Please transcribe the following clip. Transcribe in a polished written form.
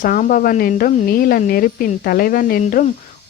சாம்பவன் என்றும் நீல நெருப்பின் தலைவன் என்றும்.